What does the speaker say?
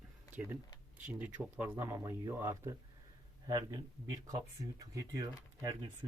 Kedim şimdi çok fazla mama yiyor, artı her gün bir kap suyu tüketiyor. Her gün su.